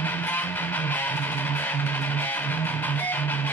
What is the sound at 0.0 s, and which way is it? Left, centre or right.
Music, left.